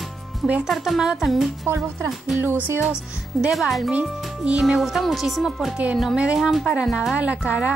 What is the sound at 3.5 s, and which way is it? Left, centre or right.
Speech, centre.